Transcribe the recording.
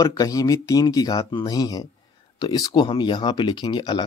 कहीं भी 3 की घात नहीं है तो इसको हम यहाँ पे लिखेंगे अलग।